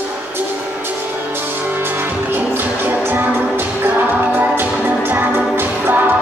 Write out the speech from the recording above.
You took your time with the call, I took no time with the fall.